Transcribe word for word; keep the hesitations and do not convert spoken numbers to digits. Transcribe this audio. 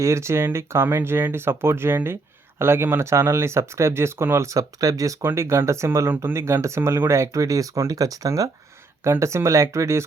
Share చేయండి, comment చేయండి, support చేయండి. అలాగే మన ఛానల్ని సబ్స్క్రైబ్ చేసుకుని వాళ్ళు సబ్స్క్రైబ్ చేసుకోండి. గంట సింబల్ ఉంటుంది, గంట సింబల్ని కూడా యాక్టివేట్ చేసుకోండి. ఖచ్చితంగా గంట సింబల్ యాక్టివేట్.